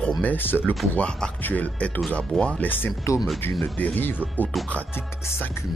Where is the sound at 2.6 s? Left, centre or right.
Left.